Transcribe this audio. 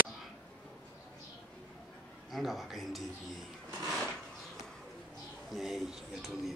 Anga vakaendepi? Nyaya iyi yatonetsa.